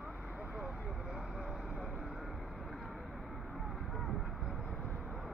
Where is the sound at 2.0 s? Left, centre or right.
Centre.